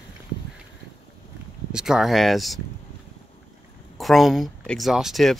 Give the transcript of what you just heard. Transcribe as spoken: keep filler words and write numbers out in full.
This car has chrome exhaust tips.